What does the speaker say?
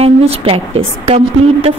Language practice. Complete the